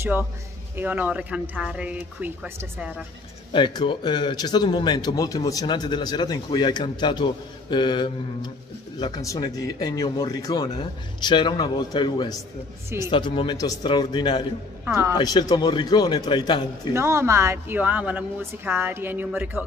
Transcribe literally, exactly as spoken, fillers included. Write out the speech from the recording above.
E onore cantare qui questa sera. Ecco, eh, c'è stato un momento molto emozionante della serata in cui hai cantato ehm, la canzone di Ennio Morricone, C'era una volta il West. Sì. È stato un momento straordinario. Ah. Tu hai scelto Morricone tra i tanti. No, ma io amo la musica di Ennio Morricone.